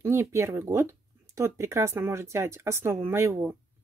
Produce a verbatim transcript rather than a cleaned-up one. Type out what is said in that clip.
Не первый год, тот прекрасно может взять основу моего.